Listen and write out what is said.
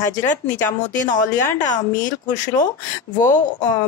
Hazrat Nizamuddin Auliya and Amir Khusro वो।